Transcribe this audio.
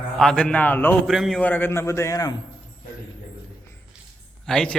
આ ઘરના લવ પ્રેમી વાળા ઘરના બધા એનામ. અહીં છે.